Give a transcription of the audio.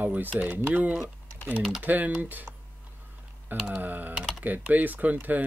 We say new intent, getBaseContent.